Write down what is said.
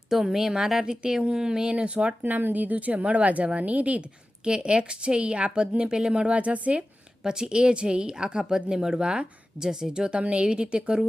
તો મેં મારા રીતે મેં એને શોર્ટ નામ દીધું છે મળવા જવાની રીત, કે એક્સ છે એ આ પદને પહેલે મળવા જશે, પછી એ છે એ આખા પદને મળવા જશે. જો તમને એવી રીતે કરવું.